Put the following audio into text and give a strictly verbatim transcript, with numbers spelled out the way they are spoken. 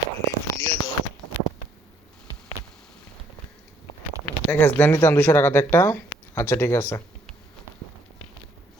তাহলে একটু নিয়ে যাও। প্যাকেজ দেন নিতাম দুশো টাকাতে একটা। আচ্ছা ঠিক আছে।